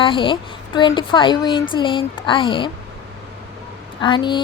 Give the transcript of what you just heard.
आहे. 25 inch length आहे आणि.